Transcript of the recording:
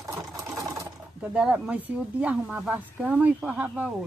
Quando era, amanhecia o dia, arrumava as camas e forrava outra.